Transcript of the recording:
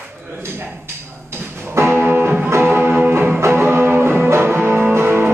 (no speech)